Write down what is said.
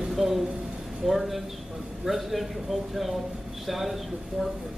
Code Ordinance on Residential Hotel Status Report for